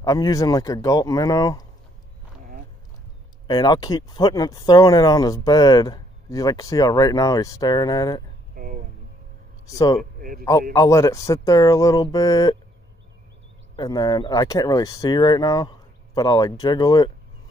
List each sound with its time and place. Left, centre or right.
0.0 s speech: centre
3.4 s speech: centre
8.5 s a sound: right
10.1 s a sound: right
10.7 s speech: centre
13.7 s speech: centre